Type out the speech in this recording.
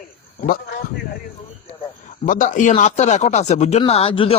বদ্দা, ইয়ান আঁত্তে record আছে, বুইজ্জন না? আঁই যদি